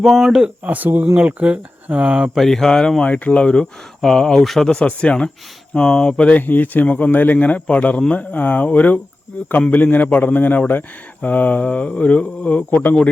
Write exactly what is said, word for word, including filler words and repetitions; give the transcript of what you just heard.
ഒരുപാട് അസുഖങ്ങൾക്ക് ആ, പരിഹാരമായിട്ടുള്ള ഒരു ആ, ഔഷധ സസ്യമാണ്. അപ്പോൾ ദേ ഈ ചീമക്കൊന്നയിൽ ഇങ്ങനെ പടർന്ന് ആ, ഒരു കമ്പിലിങ്ങനെ പടർന്നിങ്ങനെ അവിടെ ആ, ഒരു കൂട്ടം കൂടി.